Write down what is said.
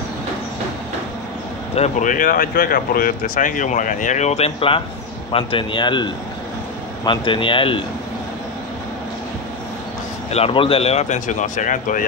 Entonces, ¿por qué quedaba chueca? Porque ustedes saben que como la canilla quedó templada, mantenía el árbol de leva tensionado hacia acá. Entonces.